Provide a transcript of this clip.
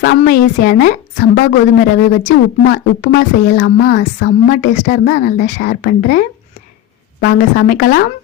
செம்ம ஈஸியான சம்பா கோதுமை ரவை வச்சு உப்புமா செய்யலாமா? செம்ம டேஸ்ட்டாக இருந்தால் அதனால தான் ஷேர் பண்ணுறேன். வாங்க சமைக்கலாம்.